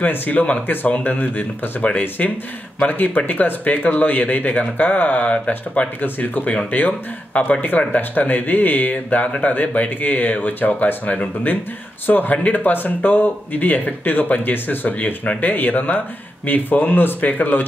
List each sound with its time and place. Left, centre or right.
0.1 s speech: left
6.0 s speech: left
6.9 s speech: left